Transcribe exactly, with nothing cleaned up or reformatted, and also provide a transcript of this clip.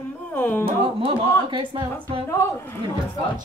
Mom. Mom, Mom, okay, smile, smile. No. I'm gonna get a.